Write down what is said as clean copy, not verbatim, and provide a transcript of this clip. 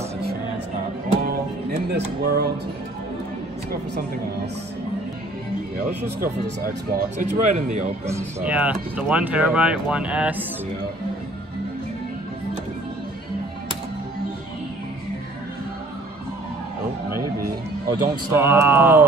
A chance at all in this world. Let's go for something else. Yeah, let's just go for this Xbox. It's right in the open, so. Yeah, the 1 terabyte, 1S. Yeah. Oh, maybe. Oh, don't stop.